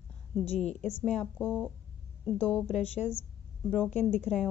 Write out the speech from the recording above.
जी, इसमें आपको दो ब्रशेस ब्रोकन दिख रहे।